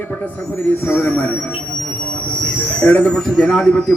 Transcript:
പ്രിയപ്പെട്ട സഹോദരി സഹോദരന്മാരെ, ഇടതുപക്ഷ ജനാധിപത്യ.